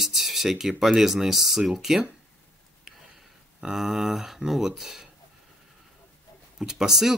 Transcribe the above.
Всякие полезные ссылки. Ну вот, путь по ссылке.